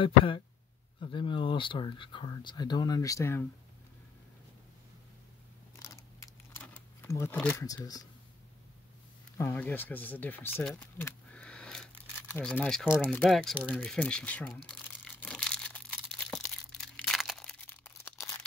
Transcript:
Pack of ML All-Star cards. I don't understand what the difference is. Oh, I guess because it's a different set. There's a nice card on the back, so we're going to be finishing strong.